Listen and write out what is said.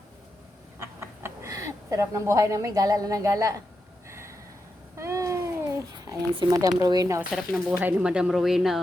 Sarap ng buhay namin, gala lang ng gala. Ay, ayan si Madam Rowena. Oh, sarap ng buhay ni Madam Rowena.